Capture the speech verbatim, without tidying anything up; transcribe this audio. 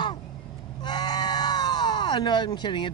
Ah, no, I'm kidding.